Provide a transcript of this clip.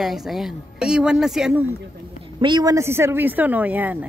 Guys, ayan. May iwan na si ano. May iwan na si Sir Winston, oh, yan.